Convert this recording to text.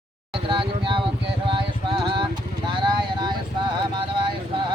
ఓం కేశవాయ స్వాహ, నారాయణాయ స్వాహ, మాధవాయ స్వాహ.